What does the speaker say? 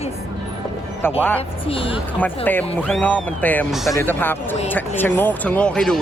แต่ว่า AFT มันเต็มข้างนอกมันเต็ม แต่เดี๋ยวจะพาชะโงกชะโงกให้ดู